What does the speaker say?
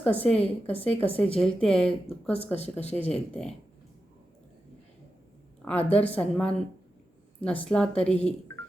कसे कसे कसे झेलते आहे, दुःखच कसे कसे झेलते आहे. आदर सन्मान नसला तरीही.